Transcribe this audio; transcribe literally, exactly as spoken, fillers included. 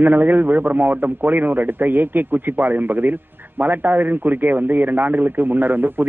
இந்த நிலையில் விழுப்புரம் மாவட்டம் கோலியனூர் அடுத்த ஏ கே குச்சிப்பாளையம் பகுதியில் மலட்டாறின் குறுக்கே வந்து இரண்டு ஆண்டுகளுக்கு முன்னர் வந்து புதிய